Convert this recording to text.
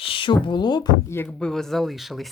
Що було б, якби ви залишились?